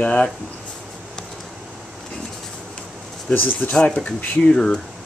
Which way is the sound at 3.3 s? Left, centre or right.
Left.